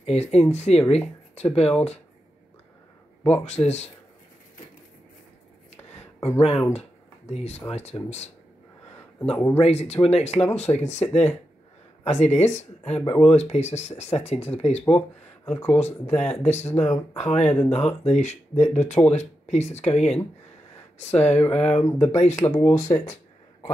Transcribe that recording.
Is, in theory, to build boxes around these items, and that will raise it to a next level so you can sit there as it is, but all those pieces set into the pieceboard. And of course, this is now higher than the tallest piece that's going in, so the base level will sit quite